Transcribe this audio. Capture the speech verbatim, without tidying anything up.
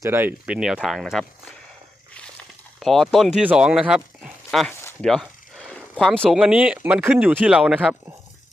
จะได้เป็นแนวทางนะครับ พอต้นที่สองนะครับอ่ะเดี๋ยว ความสูงอันนี้มันขึ้นอยู่ที่เรานะครับ